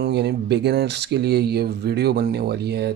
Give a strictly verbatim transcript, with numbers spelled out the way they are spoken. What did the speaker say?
यानी बिगिनर्स के लिए ये वीडियो बनने वाली है।